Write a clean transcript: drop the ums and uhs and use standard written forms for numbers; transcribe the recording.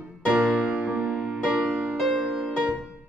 (no speech)